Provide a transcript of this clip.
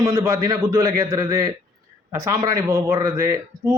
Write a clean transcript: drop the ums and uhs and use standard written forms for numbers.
வந்து பார்த்தீங்கன்னா குத்து விளக்கு ஏற்றுறது, சாம்பிராணி புகை போடுறது, பூ.